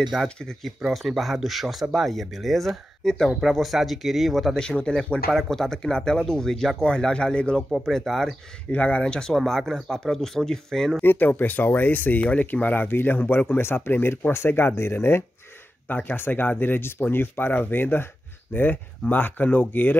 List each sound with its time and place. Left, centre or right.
0.0 s speech: centre
0.9 s speech: centre
3.3 s speech: centre
4.6 s speech: centre
5.3 s speech: centre
7.7 s speech: centre
8.7 s speech: left
9.3 s speech: centre
11.0 s speech: left
15.9 s speech: left